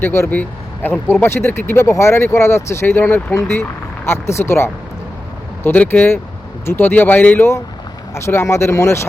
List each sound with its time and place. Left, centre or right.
0.0 s speech: left
0.3 s speech: left
8.1 s speech: left